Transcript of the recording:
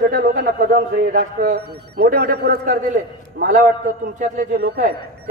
छोट्या लोकांना पद्मश्री, राष्ट्र मोठे मोठे पुरस्कार दिले. मला वाटतं तुमच्यातले जे लोक आहेत.